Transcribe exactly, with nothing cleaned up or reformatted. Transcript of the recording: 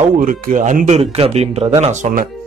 இருக்கு, அன்பு இருக்கு அப்படின்றத நான் சொன்னேன்.